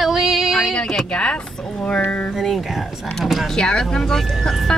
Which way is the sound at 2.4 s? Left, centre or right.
Centre.